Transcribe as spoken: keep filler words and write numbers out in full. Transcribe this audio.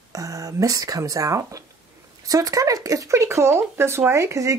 uh, mist comes out. So it's kind of, it's pretty cool this way because you